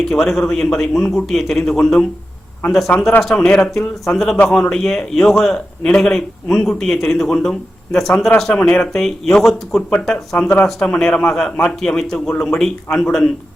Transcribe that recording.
வருகிறது என்பதை முன்கூட்டியே தெரிந்து கொண்டும், அந்த சந்திராஷ்டம நேரத்தில் சந்திர பகவானுடைய யோக நிலைகளை முன்கூட்டியே தெரிந்து கொண்டும் இந்த சந்திராஷ்டம நேரத்தை யோகத்துக்குட்பட்ட சந்திராஷ்டம நேரமாக மாற்றி அமைத்துக் கொள்ளும்படி அன்புடன்.